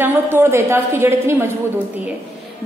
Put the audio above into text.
तोड़ देता है, उसकी जड़ इतनी मजबूत होती है।